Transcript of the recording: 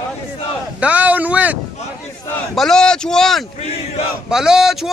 Down with Baloch want! Baloch.